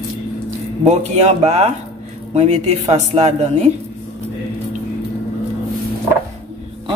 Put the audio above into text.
Bò ki anba a, mwen mete fas ladan li.